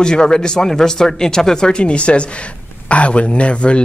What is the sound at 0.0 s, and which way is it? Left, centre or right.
Speech, centre.